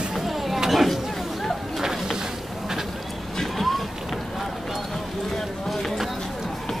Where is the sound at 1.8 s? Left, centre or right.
Centre.